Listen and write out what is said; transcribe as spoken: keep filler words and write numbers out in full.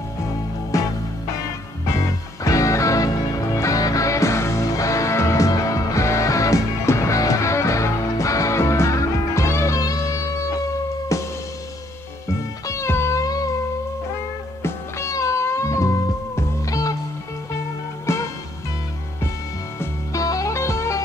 (no speech)